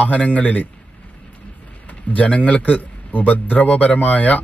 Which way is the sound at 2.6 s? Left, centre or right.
Left.